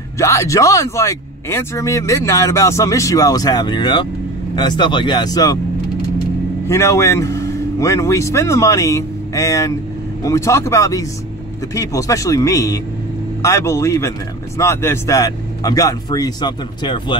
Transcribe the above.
John's like answering me at midnight about some issue I was having, you know, and stuff like that. So, you know, when we spend the money and when we talk about the people, especially me, I believe in them. It's not this that I'm gotten free something from TeraFlex.